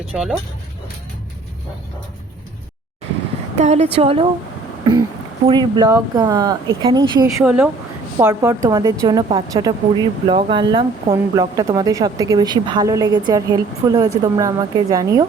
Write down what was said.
চলো তাহলে চলো, পুরীর ব্লগ এখানেই শেষ হলো। পরপর তোমাদের জন্য 5-6টা পুরীর ব্লগ আনলাম। কোন ব্লগটা তোমাদের সবথেকে বেশি ভালো লেগেছে আর হেল্পফুল হয়েছে তোমরা আমাকে জানিও।